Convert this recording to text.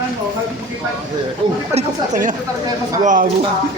Oh, aray ko, putang ina. Gago.